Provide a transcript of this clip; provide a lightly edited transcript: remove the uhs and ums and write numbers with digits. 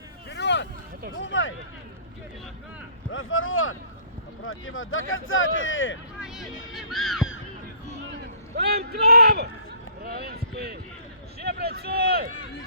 Вперед! Думай! Разворот! Аккуратно, Дима, до конца бей! Там право! Правильно спи. Ще працюй!